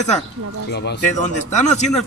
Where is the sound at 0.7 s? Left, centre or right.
Left.